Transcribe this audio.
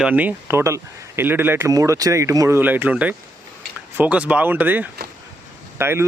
అన్నీ total LED లైట్లు 3 వచ్చినాయి, ఇటు 3 లైట్లు ఉంటాయి. ఫోకస్ బాగుంటుంది. టైర్లు.